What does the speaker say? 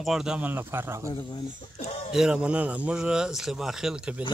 غواړو د امن لپاره راغلي. ډیره مننه. موږ سلیمان خیل قبیله.